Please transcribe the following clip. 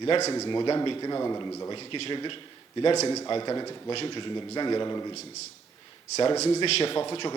Dilerseniz modern bekleme alanlarımızda vakit geçirebilir, dilerseniz alternatif ulaşım çözümlerimizden yararlanabilirsiniz. Servisimizde şeffaflık çok